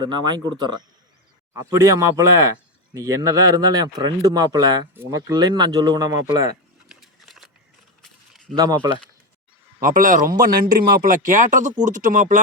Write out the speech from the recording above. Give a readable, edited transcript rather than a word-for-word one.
நான் வாங்கி கொடுத்துட்றேன். அப்படியா மாப்பிள்ள? நீ என்னதான் இருந்தாலும் என் ஃப்ரெண்டு மாப்பிள்ள, உனக்கு இல்லைன்னு நான் சொல்லுவேனா மாப்பிள்ள? இந்தா மாப்பிள்ள. மாப்பிள்ள ரொம்ப நன்றி மாப்பிள்ள, கேட்டது கொடுத்துட்டு மாப்பிள்ள.